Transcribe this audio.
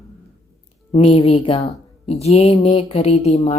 ನೀವೀಗ ಏನೇ ಖರೀದಿ.